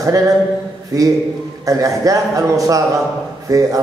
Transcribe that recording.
خللا في الأهداف المصاغة في.